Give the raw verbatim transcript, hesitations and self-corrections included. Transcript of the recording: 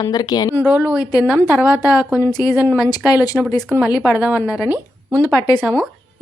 అందరికీ అని. కొన్ని రోజులు ఇది తిందాం, తర్వాత కొంచెం సీజన్ మంచి కాయలు వచ్చినప్పుడు తీసుకుని మళ్ళీ పడదాం అన్నారని ముందు పట్టేశాము.